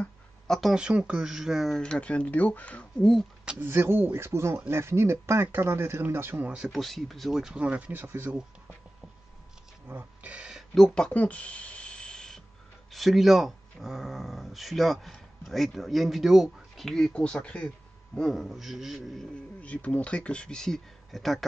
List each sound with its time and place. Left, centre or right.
0.5 s speech: centre
1.8 s speech: centre
3.0 s speech: centre
3.6 s speech: right
6.5 s speech: centre
6.8 s speech: centre; by 8.3 s right
9.8 s speech: centre
10.5 s a sound: centre
11.1 s a sound: centre
12.9 s speech: centre
19.6 s speech: centre